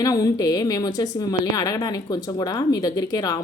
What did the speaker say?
ఉంటే మేము వచ్చేసి మిమ్మల్ని అడగడానికి కొంచెం కూడా మీ దగ్గరికే రాము.